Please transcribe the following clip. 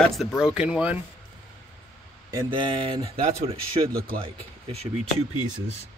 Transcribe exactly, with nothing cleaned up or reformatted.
That's the broken one. And then that's what it should look like. It should be two pieces.